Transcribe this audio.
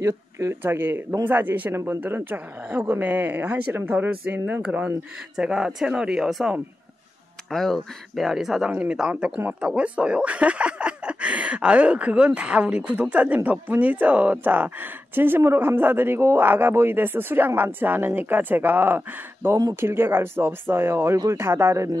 저기 농사 지시는 분들은 조금의 한시름 덜을 수 있는 그런 제가 채널이어서, 아유, 메아리 사장님이 나한테 고맙다고 했어요. 아유, 그건 다 우리 구독자님 덕분이죠. 자, 진심으로 감사드리고, 아가보이데스 수량 많지 않으니까 제가 너무 길게 갈 수 없어요. 얼굴 다 다른.